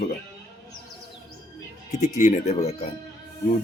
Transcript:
बघा किती क्लीन आहे ते बघा कान.